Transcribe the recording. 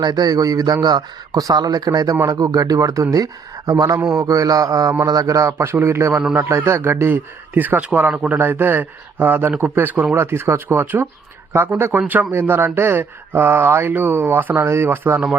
అయితే ఇగో ఈ విధంగా ఒక సాల లెక్కనైతే మనకు గడ్డి పడుతుంది. మనము ఒకవేళ మన దగ్గర పశువులు గిట్ల ఏమైనా ఉన్నట్లయితే గడ్డి తీసుకొచ్చుకోవాలనుకుంటేనైతే దాన్ని కుప్పేసుకొని కూడా తీసుకొచ్చుకోవచ్చు. కాకుంటే కొంచెం ఏంటంటే ఆయిల్ వాసన అనేది వస్తుంది అన్నమాట.